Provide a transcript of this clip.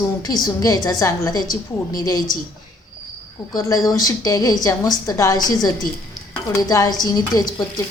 ठिसून घ्यायचा चांगला, त्याची फोडणी द्यायची. कुकरला 2 शिट्ट्या घ्यायच्या, मस्त डाळ शिजती. थोडी दालचिनी, तेजपत्ते.